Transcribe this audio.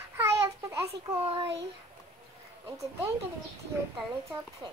Hi, it's Esikoy. And today I'm going to read to you The Little Prince.